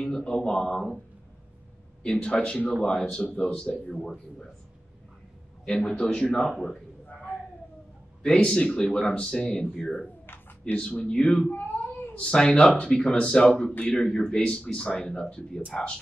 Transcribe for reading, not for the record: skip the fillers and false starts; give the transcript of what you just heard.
Along in touching the lives of those that you're working with and with those you're not working with. Basically, what I'm saying here is when you sign up to become a cell group leader, you're basically signing up to be a pastor.